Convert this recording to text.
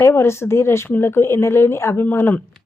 మరి సుధీర్ రష్మిలకు ఎనలేని అభిమానం.